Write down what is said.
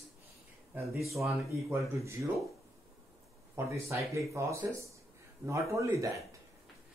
And this one equal to 0 for the cyclic process. Not only that,